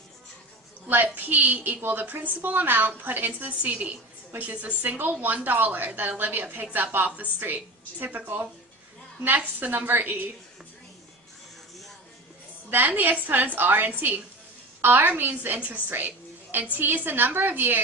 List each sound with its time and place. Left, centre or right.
0.8 s a woman's voice: right
4.8 s a woman's voice: right
12.6 s a woman's voice: right